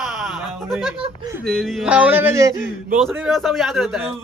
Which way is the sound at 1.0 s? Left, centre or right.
Centre.